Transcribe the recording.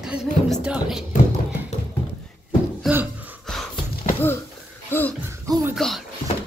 Guys, we almost died. Oh my god.